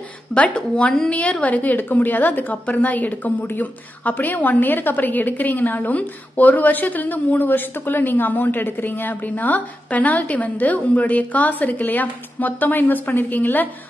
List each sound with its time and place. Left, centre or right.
0.3 s speech: centre
1.4 s a woman's voice: left